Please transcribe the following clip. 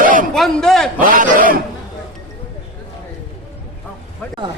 Vande.